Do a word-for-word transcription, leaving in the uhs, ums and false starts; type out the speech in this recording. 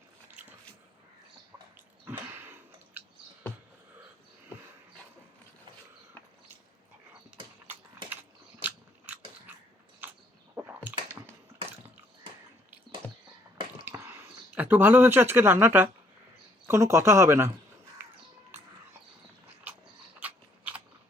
এত ভালো হয়েছে আজকে রান্নাটা, কোনো কথা হবে না।